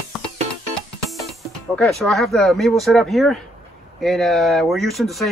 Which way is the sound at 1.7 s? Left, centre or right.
Centre.